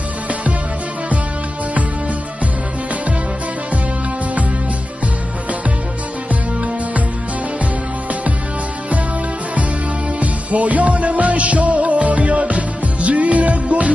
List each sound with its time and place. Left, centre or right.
0.3 s music: right
10.2 s music: right